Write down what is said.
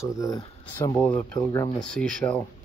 So the symbol of the pilgrim, the seashell.